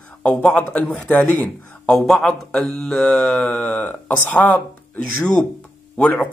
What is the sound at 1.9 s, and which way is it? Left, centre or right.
Speech, centre.